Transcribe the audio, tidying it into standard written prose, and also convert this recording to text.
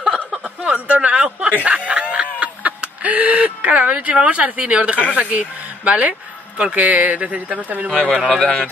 Amontonado. Carameluchi, vamos al cine, os dejamos aquí, ¿vale? Porque necesitamos también un momento. Bueno, no nos dejan.